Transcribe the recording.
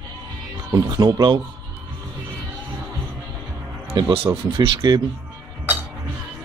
Und Knoblauch. Etwas auf den Fisch geben.